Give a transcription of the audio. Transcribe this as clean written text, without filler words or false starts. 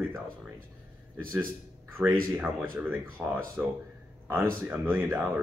40,000 range. It's just crazy how much everything costs. So honestly, $1 million.